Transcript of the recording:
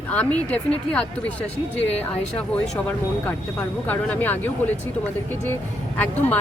আমি ডেফিনেটলি আত্মবিশ্বাসী যে আয়েশা হয়ে সবার মন কাটতে পারবো, কারণ আমি আগেও বলেছি তোমাদেরকে যে একদম।